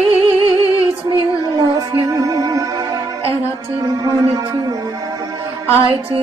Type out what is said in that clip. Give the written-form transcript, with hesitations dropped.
Me love you, and I didn't want it to. I did.